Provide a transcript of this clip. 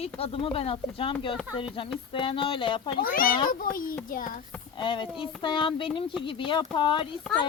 İlk adımı ben atacağım, göstereceğim. İsteyen öyle yapar, isteyen Oraya mı boyayacağız? Evet, isteyen benimki gibi yapar, isteyen.